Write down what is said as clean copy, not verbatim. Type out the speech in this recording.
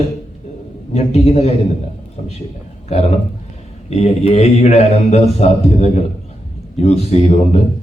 ഞെട്ടിക്കുന്ന കാര്യം തന്നെ, സംശയമില്ല. കാരണം ഈ എഐയുടെ അനന്ത സാധ്യതകൾ യൂസ് ചെയ്തുകൊണ്ട്.